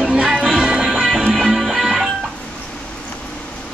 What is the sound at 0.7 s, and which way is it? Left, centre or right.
Music, centre.